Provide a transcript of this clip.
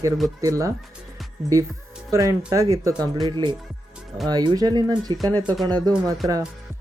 ಗೊತ್ತಿಲ್ಲ, ಡಿಫ್ರೆಂಟಾಗಿತ್ತು completely. Usually ನಾನು ಚಿಕನ್ನೇ ತೊಗೊಳೋದು ಮಾತ್ರ.